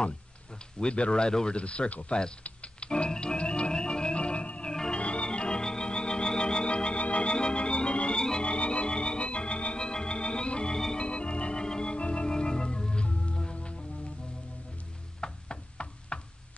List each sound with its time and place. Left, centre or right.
0.7 s speech: left
2.4 s organ: left
8.5 s organ: left
13.4 s music: left
15.1 s knock: left